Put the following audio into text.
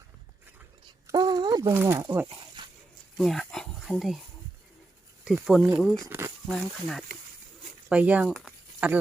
ป๊าด เบิ่งหญ้า โอ้ย หญ้า คันได้ถืกฝนนี่ อุ้ย งามขนาด ไปอย่าง